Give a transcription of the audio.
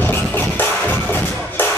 (no speech)